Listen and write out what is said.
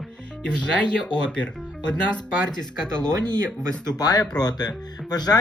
І вже є опір. Одна з партій з Каталонії виступає проти. Вважає,